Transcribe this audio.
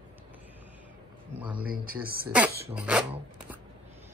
Uma lente excepcional.